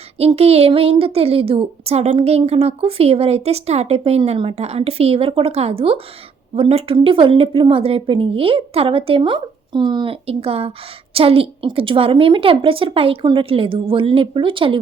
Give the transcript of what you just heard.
ఇంకా ఏమైందో తెలీదు, సడన్గా ఇంకా నాకు ఫీవర్ అయితే స్టార్ట్ అయిపోయిందనమాట. అంటే ఫీవర్ కూడా కాదు, ఉన్నట్టుండి ఒళ్ళు నొప్పులు మొదలైపోయినాయి. తర్వాత ఏమో ఇంకా చలి, ఇంకా జ్వరం ఏమి టెంపరేచర్ పైకి ఉండట్లేదు, ఒళ్ళు నొప్పులు చలి.